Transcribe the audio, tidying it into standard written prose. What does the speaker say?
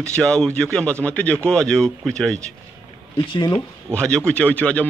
Ugiye kwiyambaza amategeko, hagiye gukurikiraho iki? Ikintu Hagiye gukurikiraho icyo urajya.